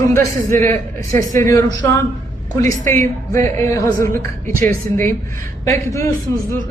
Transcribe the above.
Durumda sizlere sesleniyorum. Şu an kulisteyim ve hazırlık içerisindeyim. Belki duyuyorsunuzdur.